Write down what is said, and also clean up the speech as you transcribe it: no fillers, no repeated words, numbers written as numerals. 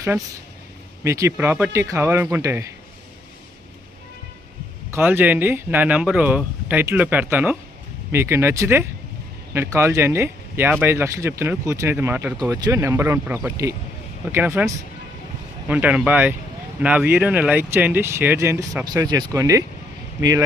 Friends, మీకు ఈ property కావాలనుకుంటే కాల్ చేయండి. నా నెంబరు టైటిల్లో పెడతాను. మీకు నచ్చితే నేను కాల్ చేయండి. 55 లక్షలు చెప్తున్నారు, కూర్చుని అయితే మాట్లాడుకోవచ్చు. Number 1 property. ఓకేనా ఫ్రెండ్స్, ఉంటాను, బాయ్. నా వీడియోని లైక్ చేయండి, షేర్ చేయండి, సబ్స్క్రైబ్ చేసుకోండి. మీ.